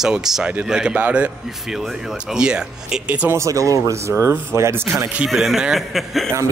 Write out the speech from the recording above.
So excited like about it. You feel it. You're like, oh. Yeah. It's almost like a little reserve. Like I just kind of keep it in there. And I'm